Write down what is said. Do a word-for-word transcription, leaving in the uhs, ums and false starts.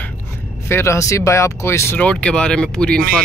फिर हसीब भाई आपको इस रोड के बारे में पूरी।